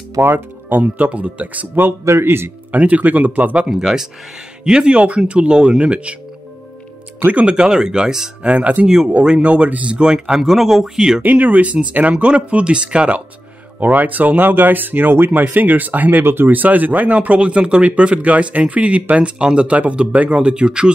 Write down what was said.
part on top of the text? Well, very easy. I need to click on the plus button, guys. You have the option to load an image. Click on the gallery, guys, and I think you already know where this is going. I'm gonna go here in the recents and I'm gonna put this cutout. Alright, so now guys, you know, with my fingers, I'm able to resize it. Right now, probably it's not gonna be perfect, guys, and it really depends on the type of the background that you're choosing.